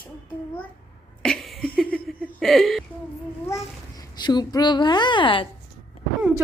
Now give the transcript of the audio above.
সুপ্রভাত।